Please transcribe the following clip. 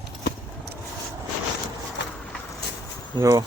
જો.